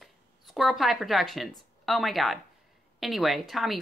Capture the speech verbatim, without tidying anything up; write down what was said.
Squirrel Pie Productions. Oh my God. Anyway, Tommy.